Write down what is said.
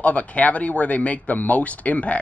Of a cavity where they make the most impact.